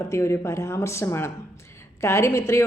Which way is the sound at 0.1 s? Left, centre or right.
Left.